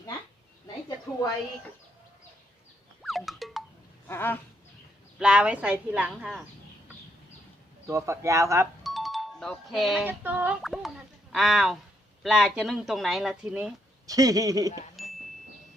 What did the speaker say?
นะไหนจะถั่วอีก อ่ะ ปลาไว้ใส่ทีหลังค่ะ ตัวฝักยาวครับ ดอกแค อ้าว ปลาจะนึ่งตรงไหนล่ะทีนี้